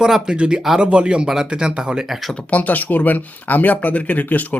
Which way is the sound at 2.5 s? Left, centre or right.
Left.